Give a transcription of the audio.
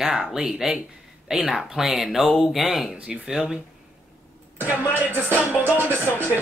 Golly, they not playing no games, you feel me? I might have just stumbled onto something.